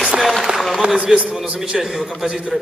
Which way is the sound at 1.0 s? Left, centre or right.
Right.